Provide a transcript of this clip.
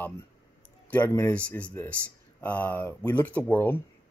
The argument is this. We look at the world.